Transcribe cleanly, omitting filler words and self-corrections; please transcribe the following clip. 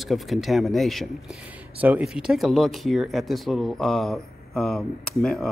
Of contamination. So if you take a look here at this little